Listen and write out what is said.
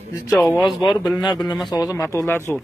Jicha ovoz bor, bilinar bilinmas ovozi, motorlar zo'r.